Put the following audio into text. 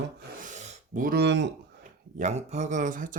물은 양파가 살짝.